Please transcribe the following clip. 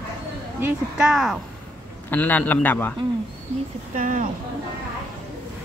29 อันนั้นลำดับเหรอ 29